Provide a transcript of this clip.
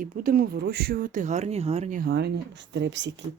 І будемо вирощувати гарні, гарні, гарні стрепсики.